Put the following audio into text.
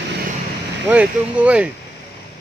Woi, tunggu, woi.